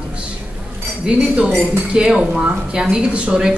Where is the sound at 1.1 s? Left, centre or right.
Right.